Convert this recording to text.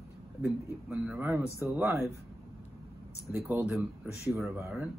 I mean, when Rav Aaron was still alive, they called him Rosh Yeshiva Rav Aaron.